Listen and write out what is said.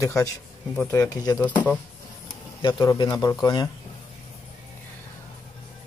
Oddychać, bo to jakieś dziadostwo. Ja to robię na balkonie.